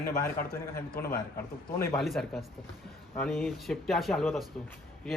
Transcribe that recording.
बाहेर काढतो आणि एका साईडने तोंड बाहेर काढतो. तोंड हे भालीसारखं असतं आणि शेपटी अशी हलवत असतो.